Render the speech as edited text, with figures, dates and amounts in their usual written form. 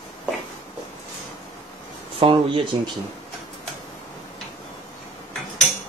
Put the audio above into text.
放入液晶瓶。